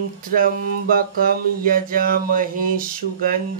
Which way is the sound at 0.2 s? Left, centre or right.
Right.